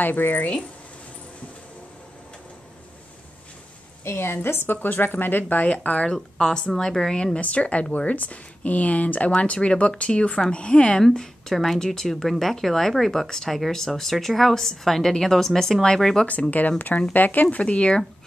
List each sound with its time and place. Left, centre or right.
0.0 s speech: left
4.0 s a woman's voice: left
4.8 s a woman's voice: left
5.6 s speech: left
6.0 s a woman's voice: centre
7.3 s a woman's voice: left
11.0 s a woman's voice: centre
16.3 s speech: left
17.6 s speech: left